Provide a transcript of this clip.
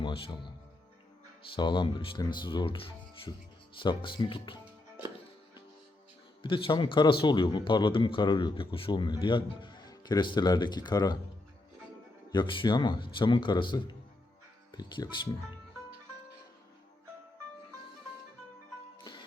Maşallah. Sağlamdır, işlemesi zordur. Şu sap kısmı tut. Bir de çamın karası oluyor. Bu parladı mı kararıyor. Pek hoş olmuyor. Diğer kerestelerdeki kara yakışıyor ama çamın karası pek yakışmıyor.